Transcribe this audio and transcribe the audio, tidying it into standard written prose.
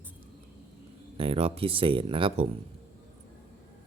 ในรอบพิเศษนะครับผม